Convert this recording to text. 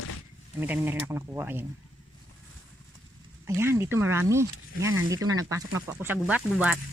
Dami-dami na rin ako nakuha. Ayan. Ayan, dito marami. Ayan, nandito na, nagpasok na po ako sa gubat-gubat.